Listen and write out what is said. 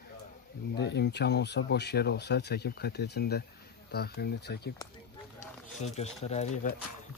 İndi imkan olsa, boş yer olsa çəkib kottecin də daxilini çəkib sizə göstərərik və.